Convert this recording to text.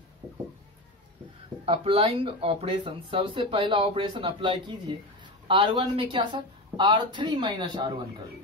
Applying operation, सबसे पहला operation apply कीजिए R1 में क्या sir, R3 minus R1 कर दीजिए।